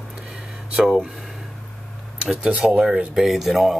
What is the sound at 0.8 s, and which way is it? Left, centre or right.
Speech, centre.